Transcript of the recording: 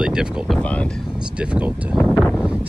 Really difficult to find. It's difficult to